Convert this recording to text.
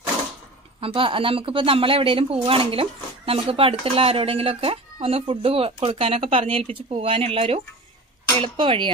അപ്പോൾ നമുക്കിപ്പോൾ നമ്മളെവിടെയെങ്കിലും പോവുകയാണെങ്കിലും നമുക്കിപ്പോൾ അടുത്തുള്ള ആരോടെങ്കിലുമൊക്കെ ഒന്ന് ഫുഡ് കൊടുക്കാനൊക്കെ പറഞ്ഞേൽപ്പിച്ച് പോകാനുള്ളൊരു എളുപ്പ വഴിയാണ്.